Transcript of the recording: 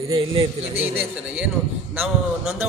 ಇಲ್ಲೇ ಇರ್ತೀರಾ? ಇದೆ ಸರ್. ಏನು ನಾವು ನೋಂದಣಿ.